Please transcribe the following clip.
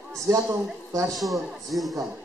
Святом першого дзвінка.